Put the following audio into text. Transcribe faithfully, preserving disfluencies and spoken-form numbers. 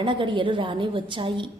గడియలు రానే వచ్చాయి.